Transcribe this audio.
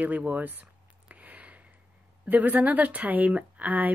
Really was. There was another time I